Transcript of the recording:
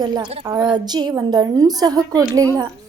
ಆ ಅಜ್ಜಿ ಒಂದು ಹಣ್ಣು ಸಹ ಕೊಡಲಿಲ್ಲ.